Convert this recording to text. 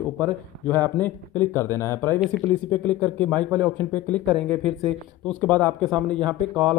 ऊपर जो है आपने क्लिक कर देना है। प्राइवेसी पॉलिसी पे क्लिक करके माइक वाले ऑप्शन पे क्लिक करेंगे फिर से, तो उसके बाद आपके सामने यहाँ पे कॉल।